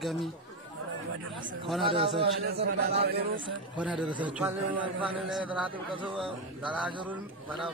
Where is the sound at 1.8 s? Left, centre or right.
Centre.